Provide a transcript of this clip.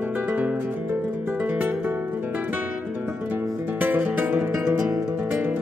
(no speech)